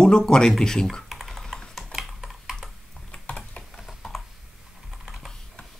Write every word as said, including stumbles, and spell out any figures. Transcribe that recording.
uno cuarenta y cinco.